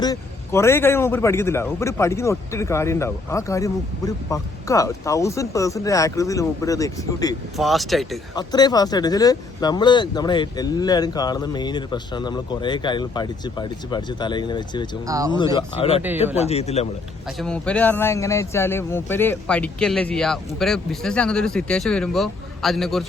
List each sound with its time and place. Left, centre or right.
0.0 s a man's voice: centre
7.5 s speech: centre
8.4 s a man's voice: centre
15.0 s speech: centre
15.3 s a man's voice: centre
17.2 s speech: centre